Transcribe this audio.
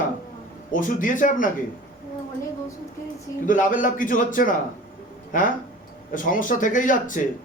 ওষুধ দিয়েছে আপনাকে? হ্যাঁ, অনেক ওষুধ খেয়েছি, কিন্তু লাভের লাভ কিছু হচ্ছে না। হ্যাঁ, সমস্যা থেকেই যাচ্ছে।